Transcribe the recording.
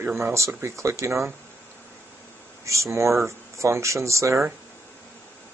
Your mouse would be clicking on. There's some more functions there.